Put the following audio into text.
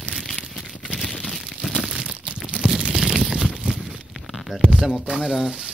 Leteszem a kamerát.